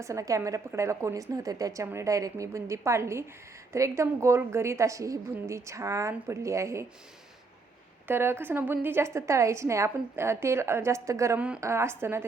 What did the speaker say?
कसं ना कॅमेरा पकडायला कोणीच नव्हतं, त्याच्यामुळे डायरेक्ट मी बुंदी पाडली. तर एकदम गोल गरीत अशी ही बुंदी छान पडली आहे. तर कसं ना बुंदी जास्त तळायची नाही आपण, तेल जास्त गरम असतं ना.